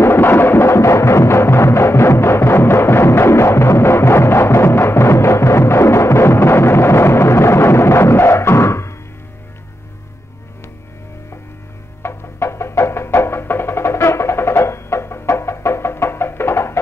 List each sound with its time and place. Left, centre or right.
0.0 s music: left
12.0 s music: left